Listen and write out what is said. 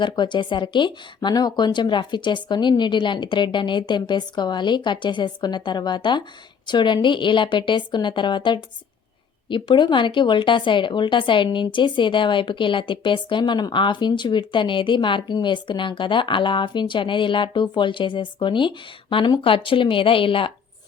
దగ్గరకు వచ్చేసరికి మనం కొంచెం రఫ్ చేసుకొని నీడిల్ థ్రెడ్ అనేది తెంపేసుకోవాలి. కట్ చేసేసుకున్న తర్వాత చూడండి, ఇలా పెట్టేసుకున్న తర్వాత ఇప్పుడు మనకి ఉల్టా సైడ్ నుంచి సీదా వైపుకి ఇలా తిప్పేసుకొని మనం half inch width అనేది మార్కింగ్ వేసుకున్నాం కదా, అలా హాఫ్ ఇంచ్ అనేది ఇలా 2 ఫోల్డ్ చేసేసుకొని మనము ఖర్చుల మీద ఇలా.